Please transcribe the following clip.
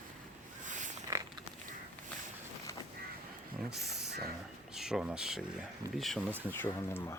І все. Що у нас ще є? Більше у нас нічого нема.